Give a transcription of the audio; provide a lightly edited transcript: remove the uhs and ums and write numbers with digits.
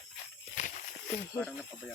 Parang napabayaan.